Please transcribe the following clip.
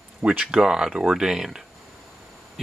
which God ordained.